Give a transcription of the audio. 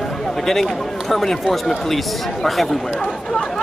They're getting permanent enforcement police are everywhere.